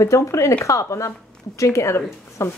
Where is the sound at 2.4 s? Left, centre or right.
Left.